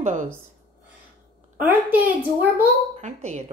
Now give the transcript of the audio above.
Rainbows. Aren't they adorable? Aren't they adorable?